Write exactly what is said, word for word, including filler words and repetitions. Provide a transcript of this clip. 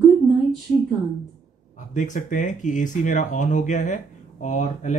Good night, Shrikant. आप देख सकते हैं कि एसी मेरा ऑन हो गया है और।